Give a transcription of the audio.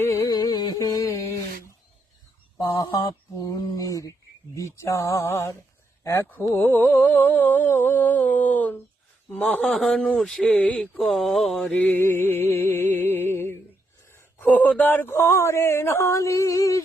পাপ পুণ্যের বিচার এখন মানুষে করে। খোদার ঘরে নালিশ।